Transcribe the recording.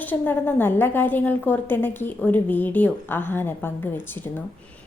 വർഷം നടന്ന നല്ല കാര്യങ്ങൾ കോർത്തിണക്കി ഒരു വീഡിയോ അഹാന പങ്കുവച്ചിരുന്നു.